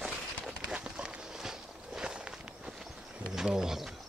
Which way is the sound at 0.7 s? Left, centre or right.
Right.